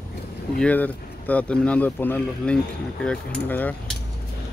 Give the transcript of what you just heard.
Y Eder está terminando de poner los links en aquella que mira allá.